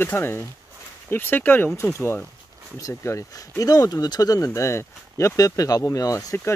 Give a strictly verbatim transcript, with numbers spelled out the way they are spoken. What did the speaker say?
깨끗하네. 잎 색깔이 엄청 좋아요. 잎 색깔이. 이동은 좀 더 처졌는데 옆에 옆에 가보면 색깔이.